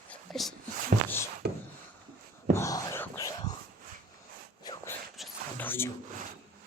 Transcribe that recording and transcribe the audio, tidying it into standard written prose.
Arkadaşlar, ikinci. Aa, çok güzel. Çok güzel. Biraz oturacağım.